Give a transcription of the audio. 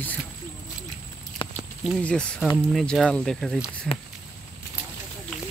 ওই যে সামনে জাল দেখা যাইতেছে।